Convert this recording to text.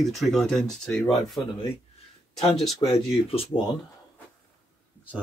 The trig identity right in front of me, tangent squared u plus 1. So